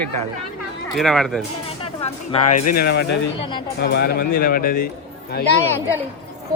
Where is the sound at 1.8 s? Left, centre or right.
Left.